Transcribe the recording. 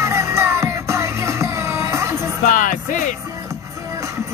Spicy.